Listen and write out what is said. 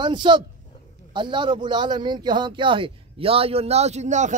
मनसब अल्लाह रब्बुल आलमीन के यहाँ क्या है? या अय्युहन्नास इन्ना।